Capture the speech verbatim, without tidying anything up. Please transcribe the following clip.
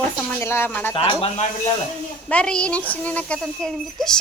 ಸಂಬಂಧ ಎಲ್ಲ ಮಾಡತ್ತಾರ. ಬಂದ್ ಮಾಡ್ಬಿಡ್ಲಲ್ಲ. ಬರ್ರಿ, ನೆಕ್ಸ್ಟ್ ಏನಾಕತ್ತಂತ ಹೇಳಿ ನಿಮ್ ಜೊತೆ.